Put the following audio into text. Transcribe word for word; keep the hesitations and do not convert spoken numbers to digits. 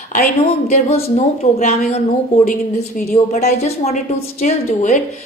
I know there was no programming or no coding in this video, but I just wanted to still do it.